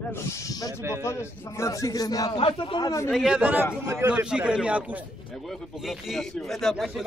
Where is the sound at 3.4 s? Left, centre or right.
Right.